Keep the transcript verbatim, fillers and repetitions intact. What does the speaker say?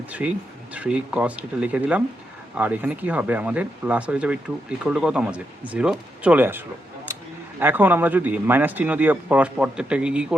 Three three cos theta লিখে দিলাম। আর এখানে কি হবে? আমাদের প্লাস হয়ে যাবে two, equal to কত আমাদের? জিরো চলে আসলো। এখন আমরা যদি মাইনাস চিহ্ন দিয়ে পরস্পর প্রত্যেকটাকে কী?